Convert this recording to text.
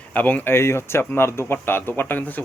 এবং এই হচ্ছে আপনার দোপাট্টা, দোপাট্টা কিন্তু হচ্ছে।